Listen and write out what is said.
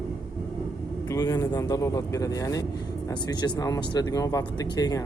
Tugaganidan dalolat beradi, ya'ni свеча sini almashtiradigan vaqti kelgan.